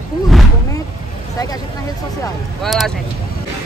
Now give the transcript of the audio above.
Curta, comente, segue a gente nas redes sociais. Vai lá, gente.